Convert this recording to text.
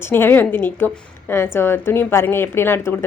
பிரச்சனையாகவே வந்து நிற்கும். ஸோ துணியும் பாருங்கள் எப்படியெல்லாம் எடுத்து கொடுத்து.